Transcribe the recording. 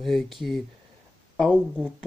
É que algo.